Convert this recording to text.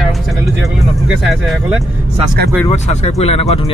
আৰু মোৰ চেনেলটো যিসকলে নতুনকৈ চাই আছে, সেইসকলে ছাবস্ক্ৰাইব কৰি দিব। ছাবস্ক্ৰাইব কৰিলে এনেকুৱা ধুনীয়া।